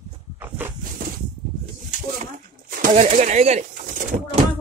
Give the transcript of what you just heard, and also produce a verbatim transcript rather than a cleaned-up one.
I got it, I got it, I got it.